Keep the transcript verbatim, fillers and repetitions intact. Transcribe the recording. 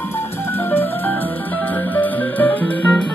(no speech)